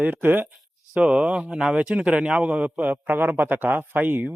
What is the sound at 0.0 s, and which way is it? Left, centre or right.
Speech, right.